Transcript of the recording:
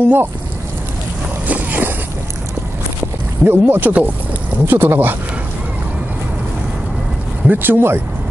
うまっ。いや、うまっ。ちょっとなんか、めっちゃうまい。